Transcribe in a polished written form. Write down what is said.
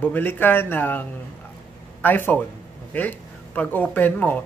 Bumili ka ng iPhone, okay? Pag open mo,